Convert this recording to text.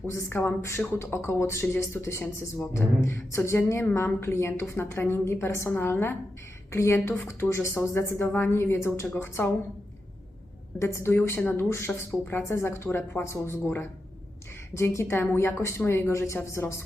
Uzyskałam przychód około 30 tysięcy złotych. Codziennie mam klientów na treningi personalne, klientów, którzy są zdecydowani, wiedzą, czego chcą, decydują się na dłuższe współpracę, za które płacą z góry. Dzięki temu jakość mojego życia wzrosła.